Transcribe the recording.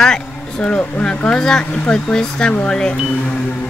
Solo una cosa e poi questa vuole.